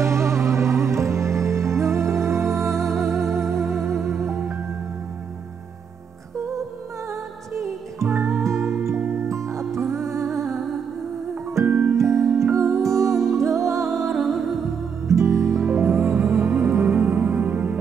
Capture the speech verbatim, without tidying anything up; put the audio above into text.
Ku matikan apa undorong.